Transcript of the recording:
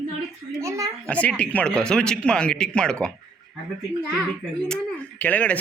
ಆ seat tick ಮಾಡ್ಕೊ ಸುಮ್ಮನೆ, ಚಿಕ್ಕ ಹಂಗೆ ಟಿಕ್ ಮಾಡ್ಕೊ. ಕೆಳಗಡೆ.